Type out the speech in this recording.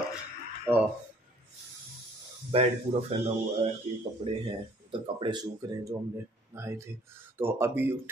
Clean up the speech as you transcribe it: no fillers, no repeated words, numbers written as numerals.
Bed पूरा फैला हुआ है, ये कपड़े हैं, तो कपड़े सूख रहे हैं जो हमने नहाए थे। तो अभी।